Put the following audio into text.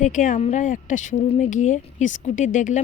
থেকে আমরা একটা শোরুমে গিয়ে স্কুটি দেখলাম।